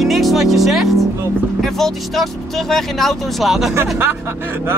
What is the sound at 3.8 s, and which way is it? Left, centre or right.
Speech, right.